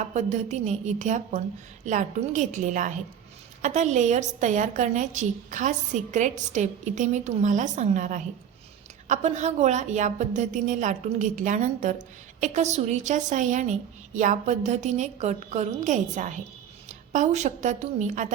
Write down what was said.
पद्धतीने इथे आपण लाटून घेतलेला आहे. आता लेयर्स तयार करण्याची खास सिक्रेट स्टेप इथे मी तुम्हाला सांगणार आहे. आपण हा गोळा या पद्धतीने लाटून घेतल्यानंतर एका सुरीच्या साहाय्याने या पद्धतीने कट करून घ्यायचा आहे. पाहू शकता तुम्ही आता.